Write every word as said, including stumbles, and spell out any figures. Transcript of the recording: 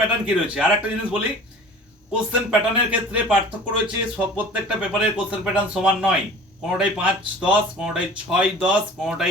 Pattern কি রয়েছে? আর একটা জিনিস বলি, কোশ্চেন প্যাটার্নের ক্ষেত্রে পার্থক্য রয়েছে। সব প্রত্যেকটা পেপারের কোশ্চেন প্যাটার্ন সমান নয়। কোনোটাই পাঁচ দশ, কোনোটাই ছয় দশ, কোনোটাই।